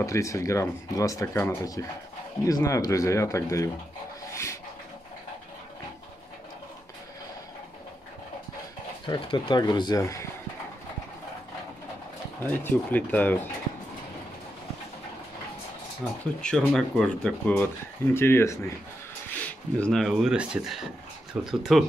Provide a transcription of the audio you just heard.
30 грамм, два стакана таких. Не знаю, друзья, я так даю. Как-то так, друзья. А эти уплетают. А тут чернокожий такой вот интересный. Не знаю, вырастет. Ту-ту-ту.